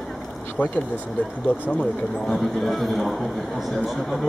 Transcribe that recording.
Je crois qu'elle descendait plus bas que ça, moi, la caméra. Arbitre de la fin de la rencontre est français, M. Arnaud.